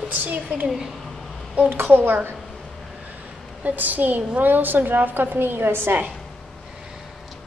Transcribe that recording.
Let's see if we can... Old Kohler. Let's see, Royalston Valve Company, USA.